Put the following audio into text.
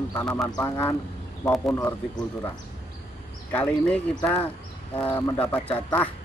Tanaman pangan maupun hortikultura. Kali ini kita mendapat jatah.